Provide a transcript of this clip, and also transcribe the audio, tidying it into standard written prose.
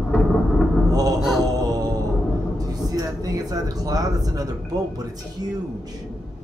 Oh, do you see that thing inside the cloud? That's another boat, but it's huge.